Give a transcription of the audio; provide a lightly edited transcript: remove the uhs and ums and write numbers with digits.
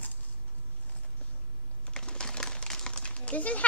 This is